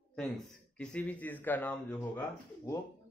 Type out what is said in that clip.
Things, किसी भी चीज का नाम जो होगा वो।